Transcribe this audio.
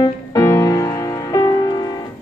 (no speech)